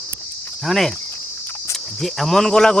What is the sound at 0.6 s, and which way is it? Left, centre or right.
Speech, centre.